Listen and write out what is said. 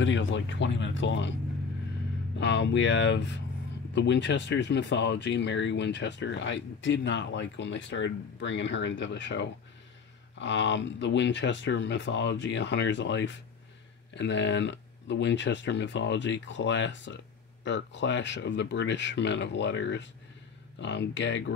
Video is like 20 minutes long. We have the Winchester's Mythology, Mary Winchester. I did not like when they started bringing her into the show. The Winchester Mythology, A Hunter's Life, and then the Winchester Mythology, Clash of the British Men of Letters, Gag.